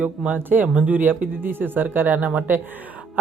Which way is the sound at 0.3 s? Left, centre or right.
Right.